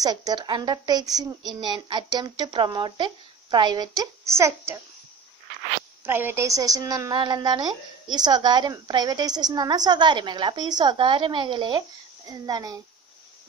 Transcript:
Sector undertakes in an attempt to promote private sector. Privatisation എന്ന് പറഞ്ഞാൽ എന്താണ്? ഈ സ്വകാര്യ പ്രൈവറ്റൈസേഷൻ എന്ന് പറഞ്ഞാൽ സ്വകാര്യ മേഖല. അപ്പോൾ ഈ സ്വകാര്യ മേഖലയെ എന്താണ്?